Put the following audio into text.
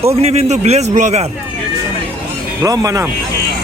Agnibindu village blogger, লম্বা নাম।